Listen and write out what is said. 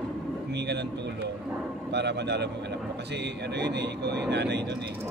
Humingi ka ng tulong para madala mo yung anak mo. Kasi ano yun eh, ikaw yung nanay nun eh.